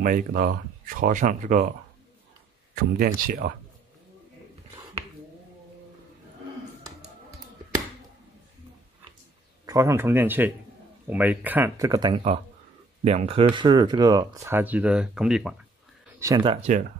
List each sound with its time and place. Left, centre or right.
0.0 s speech: right
2.7 s speech: right
9.7 s speech: centre
16.2 s speech: centre